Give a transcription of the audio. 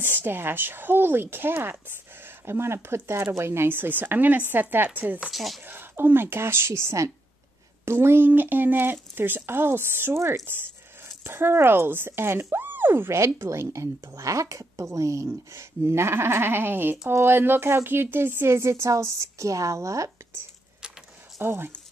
Stash. Holy cats. I want to put that away nicely. So I'm going to set that to the side. Oh my gosh, she sent bling in it. There's all sorts. Pearls and ooh, red bling and black bling. Nice. Oh, and look how cute this is. It's all scalloped. Oh, and